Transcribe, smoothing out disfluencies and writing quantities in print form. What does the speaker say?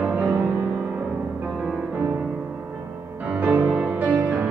(no speech)